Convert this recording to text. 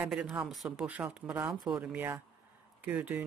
Xəmirin hamısını boşaltmıram formaya. Gördüyünüz.